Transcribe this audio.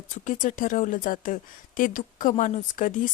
चुकीचं ठरवलं जातं, ते दुःख माणूस कधीही.